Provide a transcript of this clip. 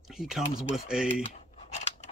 He comes with a